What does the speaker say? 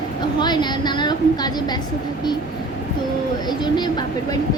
হয় না, নানা রকম কাজে ব্যস্ত থাকি। তো এই জন্যে বাপের বাড়িতে।